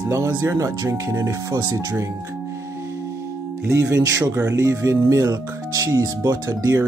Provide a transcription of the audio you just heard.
As long as you're not drinking any fuzzy drink, leaving sugar, leaving milk, cheese, butter, dairy.